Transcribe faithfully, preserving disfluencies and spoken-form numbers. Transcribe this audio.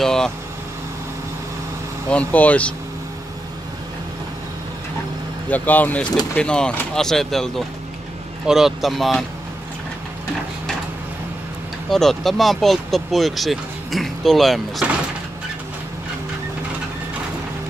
On pois ja kauniisti pinoon aseteltu odottamaan, odottamaan polttopuiksi tulemista.